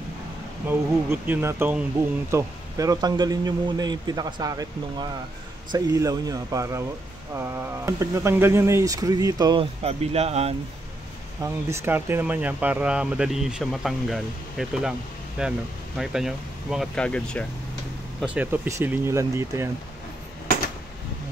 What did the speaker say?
Mahuhugot nyo na tong buong to. Pero tanggalin nyo muna yung pinakasakit nung sa ilaw nyo para pag natanggal nyo na yung screw dito, kabilaan, ang diskarte naman yan para madali nyo siya matanggal. Ito lang. Yan, no? Nakita nyo? Umangat kagad siya. Tapos ito, pisilin nyo lang dito yan.